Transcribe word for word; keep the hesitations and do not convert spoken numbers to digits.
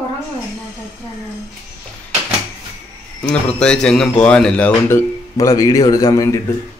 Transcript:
ഇന്ന് പ്രത്യേകിച്ച് എങ്ങും പോകാനില്ല, അതുകൊണ്ട് ഇവിടെ വീഡിയോ എടുക്കാൻ വേണ്ടിയിട്ട്.